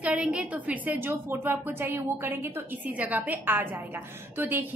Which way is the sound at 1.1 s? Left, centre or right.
Right.